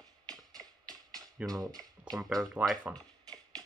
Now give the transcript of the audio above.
you know, compared to iPhone.